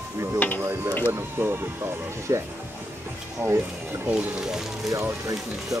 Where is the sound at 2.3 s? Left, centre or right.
Right.